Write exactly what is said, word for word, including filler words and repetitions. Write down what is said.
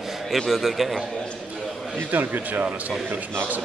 It'll be a good game. You've done a good job. I saw Coach Knox.